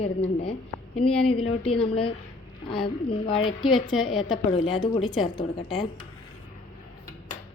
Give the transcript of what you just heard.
വരുന്നുണ്ട്. ഇനി ഞാൻ ഇതിലോട്ട് നമ്മൾ വഴറ്റി വെച്ച ഏത്തപ്പഴമില്ലേ, അതുകൂടി ചേർത്ത് കൊടുക്കട്ടെ.